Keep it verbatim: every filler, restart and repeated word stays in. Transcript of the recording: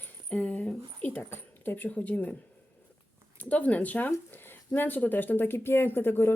I tak, tutaj przechodzimy do wnętrza. Wnętrze to też ten taki piękny tegoroczny.